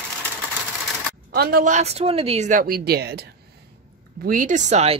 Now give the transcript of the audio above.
On the last one of these that we did, we decided